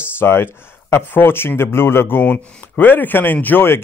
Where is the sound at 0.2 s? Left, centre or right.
Left.